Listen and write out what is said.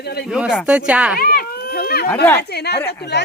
मस्त चहा. अरे.